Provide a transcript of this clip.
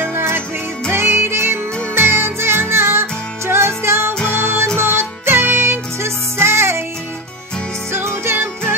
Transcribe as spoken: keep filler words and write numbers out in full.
Like we've made amends, and I just got one more thing to say. You're so damn